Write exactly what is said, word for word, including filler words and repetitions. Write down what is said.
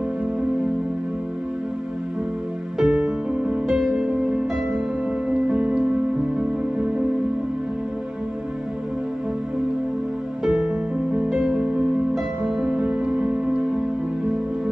(no speech)